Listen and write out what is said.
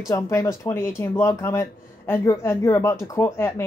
Some famous 2018 blog comment, and you're about to quote at me.